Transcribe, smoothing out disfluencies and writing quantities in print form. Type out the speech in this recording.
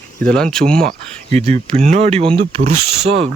இதெல்லாம் சும்மா. இது பின்னாடி வந்து பெருசாக.